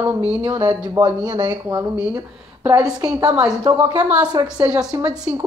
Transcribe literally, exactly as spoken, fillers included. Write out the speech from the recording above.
Alumínio, né, de bolinha, né, com alumínio, pra ele esquentar mais. Então qualquer máscara que seja acima de cinco